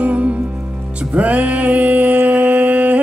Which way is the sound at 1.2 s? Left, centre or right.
Right.